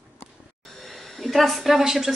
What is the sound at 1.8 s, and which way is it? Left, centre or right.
Speech, centre.